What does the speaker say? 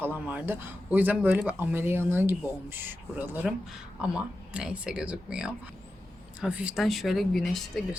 Falan vardı. O yüzden böyle bir amele yanığı gibi olmuş buralarım. Ama neyse, gözükmüyor. Hafiften şöyle güneşte de.